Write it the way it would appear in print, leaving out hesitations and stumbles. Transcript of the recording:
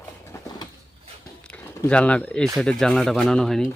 জানলার এই সাইডের জানলাটা বানানো হয়নি।